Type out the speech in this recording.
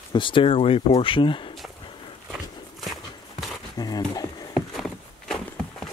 The stairway portion. And